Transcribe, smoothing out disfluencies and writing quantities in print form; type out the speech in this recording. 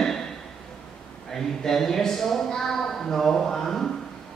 Are you 10 years old? No. No, I'm.